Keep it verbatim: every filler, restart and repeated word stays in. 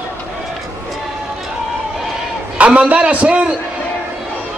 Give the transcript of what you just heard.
A mandar a hacer.